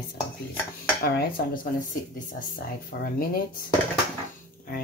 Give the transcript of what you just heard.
And peace. All right, so I'm just going to sit this aside for a minute. All right.